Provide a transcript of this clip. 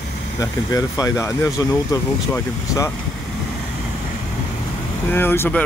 And I can verify that. And there's an older Volkswagen Passat. Yeah, looks a bit